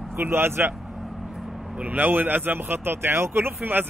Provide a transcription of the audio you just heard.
كله أزرق والملون أزرق مخطط، يعني هو كله فيهم أزرق.